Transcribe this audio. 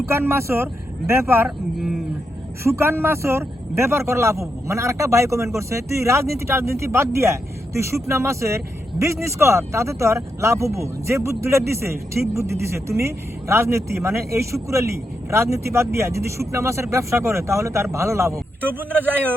শুকান মাছের ব্যাপার, শুকান মাছের ব্যাপার করে লাভ হবো। মানে আরেকটা ভাই কমেন্ট করছে, তুই রাজনীতি টাজনীতি বাদ দিয়া তুই শুকনা মাছের বিজনেস কর, তাতে তোর লাভ হবো। যে বুদ্ধিটা দিছে ঠিক বুদ্ধি দিছে। তুমি রাজনীতি মানে এই শুকুর আলী রাজনীতি বাদ দিয়া যদি শুকনা মাছের ব্যবসা করে তাহলে তার ভালো লাভ হবে। তো বন্ধুরা যাই হোক।